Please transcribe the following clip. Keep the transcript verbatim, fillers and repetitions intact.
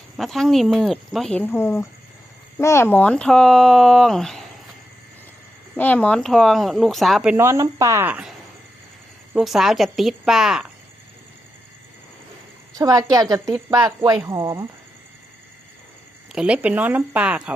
มาทางนี้มืดบ่เห็นหง แม่หมอนทอง แม่หมอนทอง ลูกสาวไปนอนน้ำป่า ลูกสาวจะติดป้า ชบาแก้วจะติดป้ากล้วยหอม ก็เลยไปนอนน้ำป่าเขา